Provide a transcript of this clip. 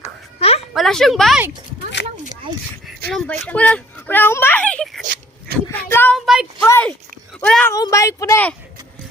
Ha? Wala siyang bike. Ha? Walang bike. Walang bike. Wala akong bike. Wala akong bike, pre. Wala akong bike, pre.